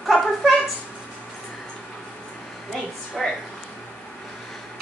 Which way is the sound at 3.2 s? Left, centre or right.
Centre.